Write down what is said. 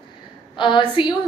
See you.